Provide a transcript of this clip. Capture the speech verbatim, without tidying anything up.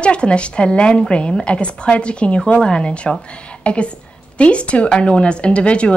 Cuideachta anois tá Len Graham agus Pádraigín Ní Uallacháin anseo agus these two are known as individual.